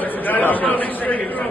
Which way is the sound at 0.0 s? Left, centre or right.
Left.